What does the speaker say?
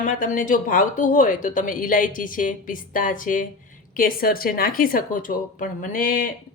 આમાં તમને જો ભાવતું હોય તો તમે ઇલાયચી છે, પિસ્તા છે, કેસર છે નાખી શકો છો, પણ મને.